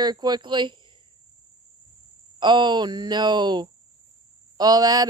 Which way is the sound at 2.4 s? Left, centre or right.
Centre.